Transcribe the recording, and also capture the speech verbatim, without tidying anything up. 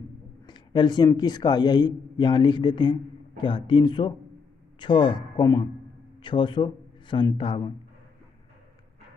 L C M किसका, यही यहाँ लिख देते हैं, क्या तीन सौ छः कॉमा छः सौ संतावन।